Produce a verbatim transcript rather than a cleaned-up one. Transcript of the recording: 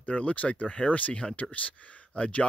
There, it looks like they're heresy hunters. Uh,